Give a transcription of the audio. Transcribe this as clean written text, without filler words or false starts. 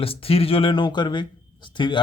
স্থির জলে নৌকার বেগ, স্থির।